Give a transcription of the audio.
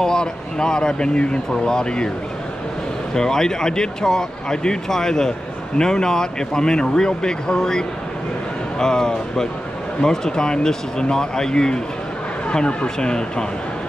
A lot of knot I've been using for a lot of years. So I do tie the no knot if I'm in a real big hurry, but most of the time this is the knot I use 100% of the time.